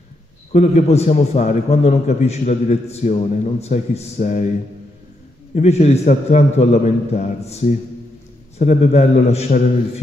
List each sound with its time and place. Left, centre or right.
0.5 s a man's voice: left
5.5 s a man's voice: left